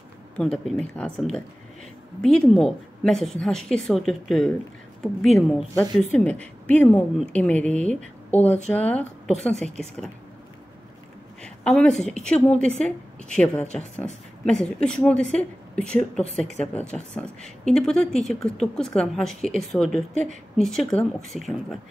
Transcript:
Bunu da bilmək lazımdır. 1 mol, məsəl üçün H2SO4 deyil, bu 1 moldur da, düzdürmü? 1 molun MR-i olacaq 98 qram. Amma məsəl üçün 2 mol desə 2-yə vuracaqsınız. Məsəl üçün 3 mol desə 3-ü 98-ə vuracaqsınız. İndi burada deyir ki, 49 qram H2SO4-də neçə qram oksigen var?